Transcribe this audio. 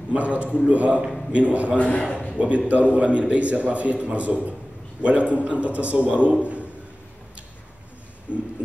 مرت كلها من وهران، وبالضرورة من بيت الرفيق مرزوق. ولكم أن تتصوروا.